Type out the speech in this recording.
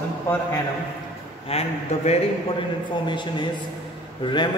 per annum. And the very important information is